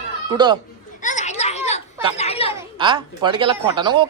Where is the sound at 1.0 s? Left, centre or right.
Centre.